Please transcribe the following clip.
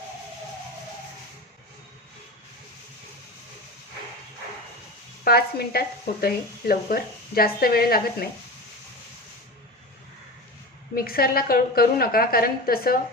5 मिनिटात होतं हे लवकर, जास्त वेळ लागत नाही. मिक्सरला करू नका, कारण तसं.